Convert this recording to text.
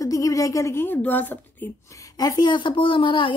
की बजाय क्या लिखेंगे, द्वासप्तति। ऐसे ही सपोज हमारा आ गया।